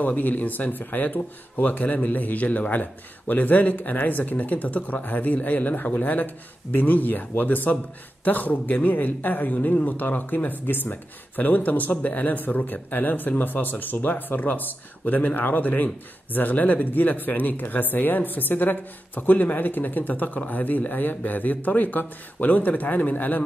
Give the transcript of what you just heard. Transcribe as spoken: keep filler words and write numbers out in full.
به الإنسان في حياته هو كلام الله جل وعلا. ولذلك أنا عايزك أنك أنت تقرأ هذه الآية اللي أنا هقولها لك بنية وبصبر، تخرج جميع الأعين المتراكمة في جسمك. فلو أنت مصاب بآلام في الركب، آلام في المفاصل، صداع في الرأس وده من أعراض العين، زغللة بتجيلك في عينيك، غثيان في صدرك، فكل ما عليك أنك أنت تقرأ هذه الآية بهذه الطريقة. ولو أنت بتعاني من آلام.